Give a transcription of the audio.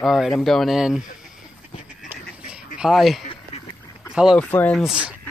Alright, I'm going in. Hi. Hello, friends.